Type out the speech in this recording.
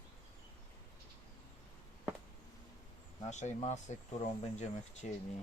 Naszej masy, którą będziemy chcieli.